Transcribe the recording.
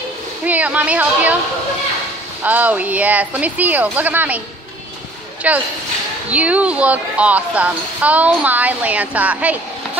Come here, you want mommy help you? Oh, yes. Let me see you. Look at mommy. Joe, you look awesome. Oh, my Lanta. Hey.